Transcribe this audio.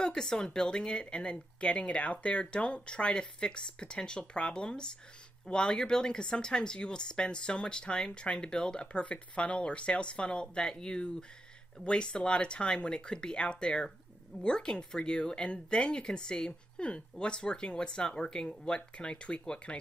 Focus on building it and then getting it out there. Don't try to fix potential problems while you're building, because sometimes you will spend so much time trying to build a perfect funnel or sales funnel that you waste a lot of time when it could be out there working for you. And then you can see, what's working, what's not working, what can I tweak, what can I